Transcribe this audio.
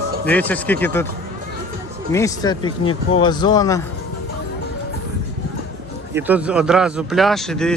Дивіться, скільки тут місця, пікнікова зона. І тут одразу пляж, і дивіться.